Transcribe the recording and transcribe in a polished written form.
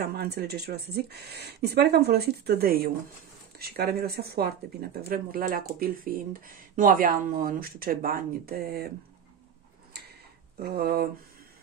Seama, înțelegeți ce vreau să zic. Mi se pare că am folosit tădeiul și care mirosea foarte bine pe vremurile alea, copil fiind. Nu aveam nu știu ce bani de.